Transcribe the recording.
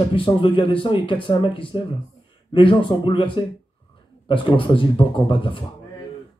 La puissance de Dieu descend, il y a 4-5 mains qui se lèvent là. Les gens sont bouleversés. Parce qu'on choisit le bon combat de la foi.